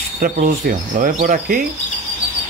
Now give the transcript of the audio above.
Reproducción. ¿Lo ve por aquí?